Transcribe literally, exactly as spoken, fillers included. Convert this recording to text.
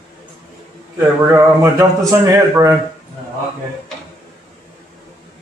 Okay, we're gonna, I'm gonna dump this on your head, Brad. Uh, okay.